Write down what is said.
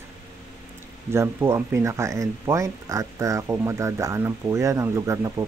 Diyan po ang pinaka end point at kung madadaanan po yan ang lugar na po.